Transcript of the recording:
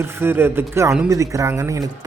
பேசுகிறதுக்கு அனுமதிக்கிறாங்கன்னு எனக்கு.